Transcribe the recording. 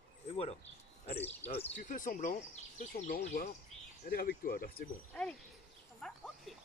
Et voilà. Allez, là, tu fais semblant, voir. Elle est avec toi, là, c'est bon. Allez, on va au pied.